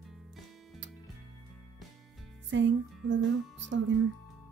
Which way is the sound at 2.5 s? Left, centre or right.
Right.